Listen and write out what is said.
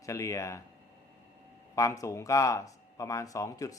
เฉลี่ย ความสูงก็ประมาณ